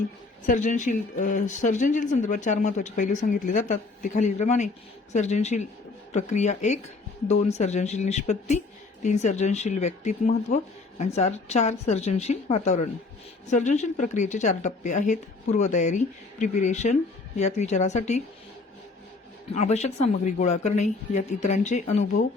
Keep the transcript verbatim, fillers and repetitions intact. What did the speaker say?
सर्जनशील अ, सर्जनशील संदर्भात चार महत्त्वाचे पैलू सांगितले जातात, ते खालीलप्रमाणे: सर्जनशील प्रक्रिया एक, दोन सर्जनशील निष्पत्ती, तीन सर्जनशील व्यक्तिमत्व आणि चार चार सर्जनशील वातावरण. सर्जनशील प्रक्रियेचे चार टप्पे आहेत. पूर्वतयारी, प्रिपरेशन, यात विचारासाठी आवश्यक सामग्री गोळा करणे, यात इतरांचे अनुभव.